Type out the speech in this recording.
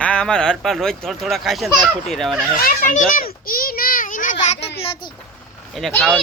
હા, અમારા હરપાલ રોજ થોડા થોડા ખાશે ને તો ખૂટી રહેવાના હે. સમજો તો? ઈ ના, એના દાંત જ નથી. એને ખાવાનું.